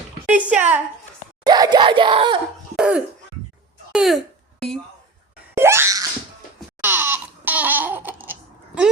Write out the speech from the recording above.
Да-да-да.